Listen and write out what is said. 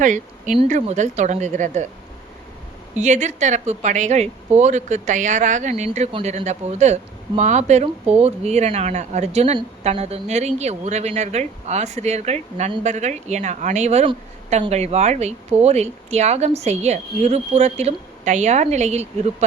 இன்று முதல் தொடங்குகிறது. எதிர்த்தரப்பு படைகள் போருக்கு தயாராக நின்று கொண்டிருந்த போது மாபெரும் போர் வீரனான அர்ஜுனன் தனது நெருங்கிய உறவினர்கள், ஆசிரியர்கள், நண்பர்கள் என அனைவரும் தங்கள் வாழ்வை போரில் தியாகம் செய்ய இருபுறத்திலும் தயார் நிலையில் இருப்ப.